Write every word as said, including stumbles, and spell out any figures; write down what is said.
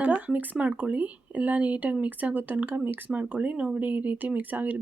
Mix ಮಾಡ್ಕೊಳ್ಳಿ. ಎಲ್ಲ ನೀಟಾಗಿ ಮಿಕ್ಸ್ ಆಗೋ ತನಕ ಮಿಕ್ಸ್ ಮಾಡ್ಕೊಳ್ಳಿ. ನೋಡಿ, ಈ ರೀತಿ ಮಿಕ್ಸ್ ಆಗಿರ್ಬೇಕು.